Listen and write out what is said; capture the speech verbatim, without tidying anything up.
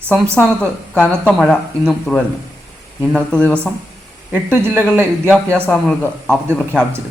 സംസ്ഥാനത്ത് കനത്ത മഴ ഇന്നും തുടരുന്നു. ഇന്നലത്തെ ദിവസം എട്ട് ജില്ലകളിലെ വിദ്യാഭ്യാസ സ്ഥാപനങ്ങൾക്ക് അവധി പ്രഖ്യാപിച്ചിരുന്നു.